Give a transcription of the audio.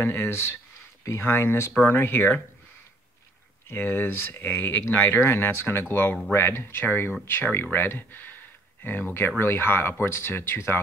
Is behind this burner here is a igniter, and that's going to glow red, cherry red, and will get really hot, upwards to 2,000.